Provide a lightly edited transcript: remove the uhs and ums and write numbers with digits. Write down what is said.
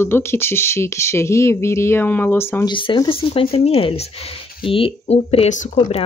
Do kit Chic Cherie viria uma loção de 150 ml e o preço cobrado.